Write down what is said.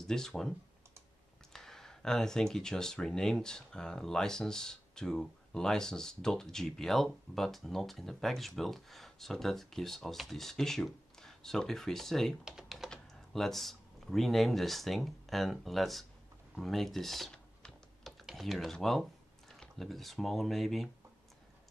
This one. And I think he just renamed license to license.gpl, but not in the package build. So that gives us this issue. So if we say, let's rename this thing and let's make this here as well, a little bit smaller maybe.